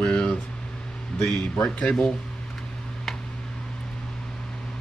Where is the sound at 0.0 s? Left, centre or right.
Left.